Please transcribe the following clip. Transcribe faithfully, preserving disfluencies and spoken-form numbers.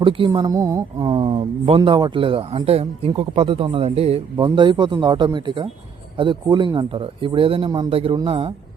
ఇప్పటికి మనము ఆ, బంద్ అవ్వట్లేదు అంటే ఇంకొక పద్ధతి ఉన్నదండి, బంద్ అయిపోతుంది ఆటోమేటిక్గా, అదే కూలింగ్ అంటారు. ఇప్పుడు ఏదైనా మన దగ్గర ఉన్న.